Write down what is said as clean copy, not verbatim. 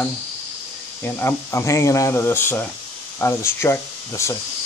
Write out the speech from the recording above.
And I'm hanging out of this chuck, this.